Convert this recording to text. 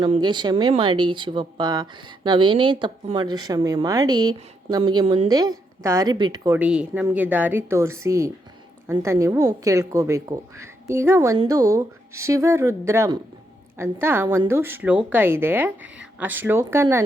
ನಮಗೆ ಕ್ಷಮೆ ಮಾಡಿ ಶಿವಪ್ಪ, ನಾವೇನೇ ತಪ್ಪು ಮಾಡಿದ್ರು ಕ್ಷಮೆ ಮಾಡಿ, ನಮಗೆ ಮುಂದೆ ದಾರಿ ಬಿಟ್ಕೊಡಿ, ನಮಗೆ ದಾರಿ ತೋರಿಸಿ ಅಂತ ನೀವು ಕೇಳ್ಕೋಬೇಕು. ಈಗ ಒಂದು ಶಿವರುದ್ರಂ ಅಂತ ಒಂದು ಶ್ಲೋಕ ಇದೆ. ಆ ಶ್ಲೋಕನ.